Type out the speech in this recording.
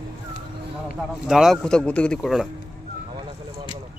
দাঁড়াও, কোথাও গুতে গুতি করো না।